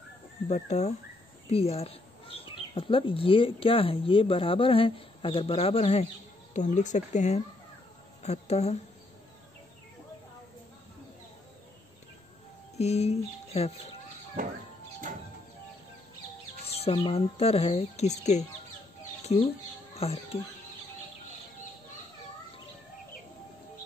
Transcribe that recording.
बटा PR। मतलब ये क्या है, ये बराबर हैं, अगर बराबर हैं तो हम लिख सकते हैं अतः EF समांतर है किसके, QR के।